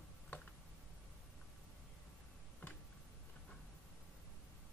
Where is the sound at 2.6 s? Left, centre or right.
Left.